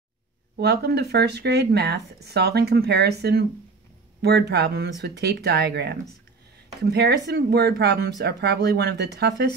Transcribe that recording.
Welcome to first grade math, solving comparison word problems with tape diagrams. Comparison word problems are probably one of the toughest